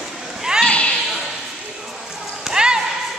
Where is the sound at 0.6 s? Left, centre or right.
Left.